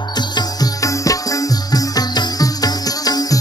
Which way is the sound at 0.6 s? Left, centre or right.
Left.